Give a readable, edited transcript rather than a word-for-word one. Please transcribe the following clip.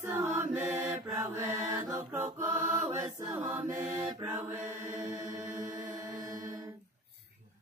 Sü ho mepra we, dokroko we sü ho mepra we.